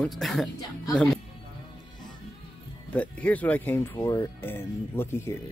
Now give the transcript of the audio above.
No. But here's what I came for, and looky here.